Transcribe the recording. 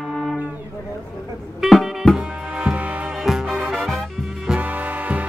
(no speech)